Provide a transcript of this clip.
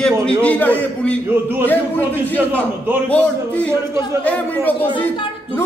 Jepuni vila, jepuni, jepuni të gjitha. Por ti emrin opozitë.